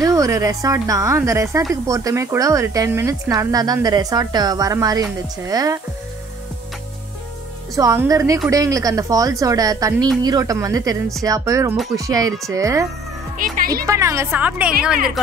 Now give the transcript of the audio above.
ஒரு ரெசார்ட் தான். அந்த ரெசார்ட்டுக்கு போகிறதுமே கூட ஒரு 10 மினிட்ஸ் நடந்தால் தான் அந்த ரெசார்ட் வர மாதிரி இருந்துச்சு. ஸோ அங்கேருந்தே கூட எங்களுக்கு அந்த ஃபால்ஸோட தண்ணி நீரோட்டம் வந்து தெரிஞ்சிச்சு. அப்போவே ரொம்ப குஷியாயிருச்சு. இப்போ நாங்கள் சாப்பிட எங்கே வந்திருக்கோம்?